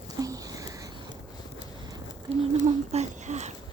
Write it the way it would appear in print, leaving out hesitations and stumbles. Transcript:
Ayan. Ganun naman pala.